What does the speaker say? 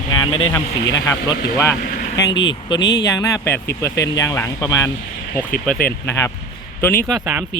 งานไม่ได้ทำสีนะครับ รถถือว่าแห้งดี ตัวนี้ยางหน้า 80%ยางหลังประมาณ 60%นะครับ ตัวนี้ก็